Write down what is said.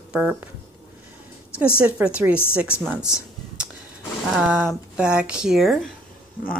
Burp. It's going to sit for 3 to 6 months. Back here,